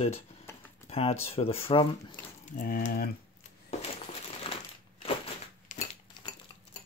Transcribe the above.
Pads for the front.